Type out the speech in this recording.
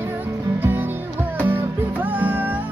Anywhere before.